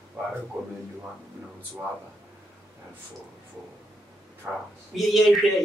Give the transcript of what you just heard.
Wa recommend wa na nso aba for trials. Yɛhwɛ.